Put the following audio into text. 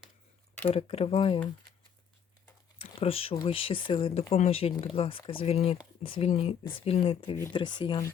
Перекриваю. Прошу вищі сили, допоможіть, будь ласка, звільнити від росіян.